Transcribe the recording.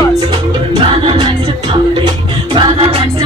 Radha likes to party. Radha likes to.